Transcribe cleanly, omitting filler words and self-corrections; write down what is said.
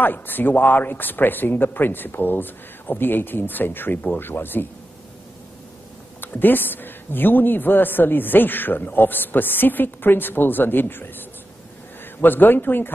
Rights, you are expressing the principles of the 18th century bourgeoisie. This universalization of specific principles and interests was going to